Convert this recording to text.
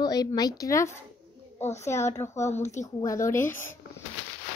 En Minecraft, o sea, otro juego multijugadores.